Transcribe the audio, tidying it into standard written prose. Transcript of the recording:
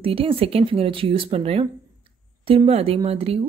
Second finger வச்சு use பண்ணுறேன். திரும்ப அதே மாதிரி.